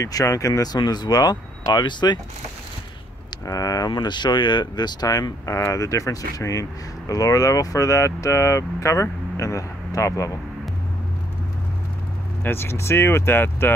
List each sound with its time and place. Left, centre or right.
0.0 s speech: left
0.7 s speech: left
3.4 s speech: left
12.4 s speech: left